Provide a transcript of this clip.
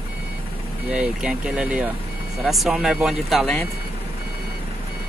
E aí, quem é aquele ali, ó? Será que esse homem é bom de talento?